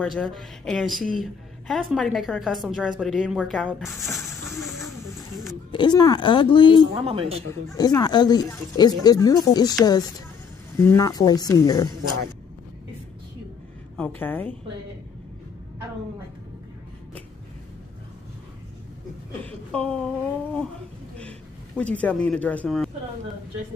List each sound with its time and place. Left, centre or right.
0.0 s a woman's voice: centre
3.0 s a sound: centre
5.7 s speech: centre
6.8 s speech: right
7.7 s speech: centre
10.8 s speech: centre
13.9 s speech: centre
19.4 s a woman's voice: centre
21.2 s speech: centre